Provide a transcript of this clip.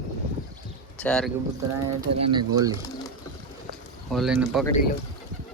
ચાર કબૂતર અહીંયા હેઠળ અને ગોલી હોલીને પકડી લઉં.